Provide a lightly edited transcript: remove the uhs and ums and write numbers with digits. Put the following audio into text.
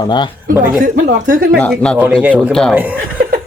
นะ มันออกถือขึ้นมาอีก น่าจะเป็น09